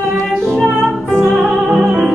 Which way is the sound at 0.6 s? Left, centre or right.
Centre.